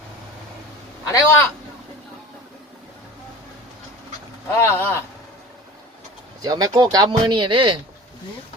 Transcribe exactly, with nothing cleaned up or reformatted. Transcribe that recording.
อะไรวะ เออเออ เดี๋ยวแมคโครกลับมือนี่ดิ